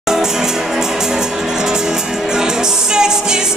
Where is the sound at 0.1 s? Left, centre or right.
Centre.